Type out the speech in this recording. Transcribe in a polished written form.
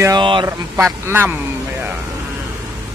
46 ya.